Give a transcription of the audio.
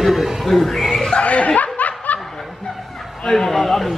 Hey, bro.